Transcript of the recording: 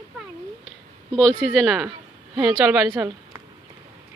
বলছি যে না। হ্যাঁ চল বাড়ি চল।